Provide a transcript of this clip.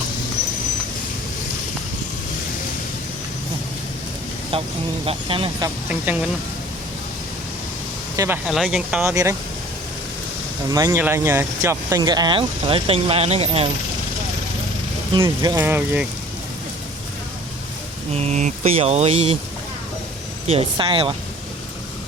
កាប់បាក់កាន់ណាកាប់ចឹងចឹងវិញចេះបាទឥឡូវយើងតទៀតហើយមិញកន្លែងជាប់ទិញកៅអៅឥឡូវទិញបានហើយកៅអៅនេះកៅអៅយើង200 240បាទ។